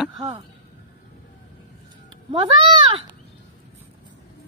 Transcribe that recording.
হ্যাঁ, মজা।